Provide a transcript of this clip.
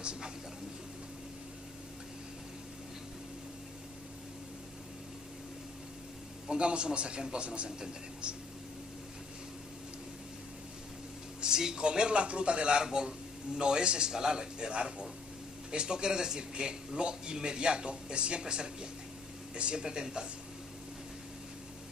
Significa religión. Pongamos unos ejemplos y nos entenderemos. Si comer la fruta del árbol no es escalar el árbol, esto quiere decir que lo inmediato es siempre serpiente, es siempre tentación.